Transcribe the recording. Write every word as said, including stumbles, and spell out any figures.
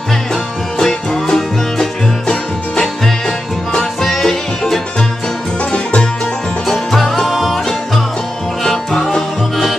How we once loved each other, and now you are saying goodbye. On and on I follow my